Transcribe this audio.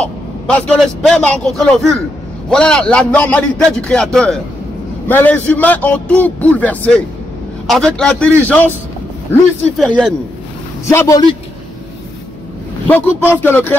Parce que le sperme a rencontré l'ovule. Voilà la normalité du Créateur. Mais les humains ont tout bouleversé avec l'intelligence luciférienne, diabolique. Beaucoup pensent que le Créateur